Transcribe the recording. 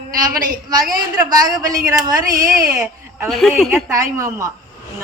அப்படி மகேந்திர பாகுபலிங்கிற மாதிரி அவர் தான் எங்க தாய் மாமா. எங்க.